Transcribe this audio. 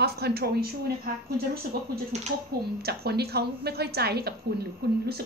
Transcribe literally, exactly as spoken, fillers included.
Of control issue นะคะ คุณจะรู้สึกว่าคุณจะถูกควบคุมจากคนที่เขาไม่ค่อยใจให้กับคุณ หรือคุณรู้สึก